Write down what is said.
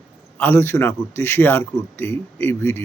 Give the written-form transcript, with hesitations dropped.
আলোচনা করতে, শেয়ার করতে এই ভিডিও।